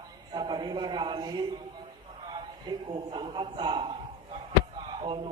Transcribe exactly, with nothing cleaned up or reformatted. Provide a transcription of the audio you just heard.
สปริวรานิ ภิกขุสังฆัสสะ โอโน